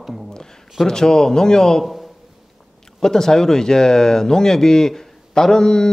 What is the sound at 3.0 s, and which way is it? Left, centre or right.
Speech, centre.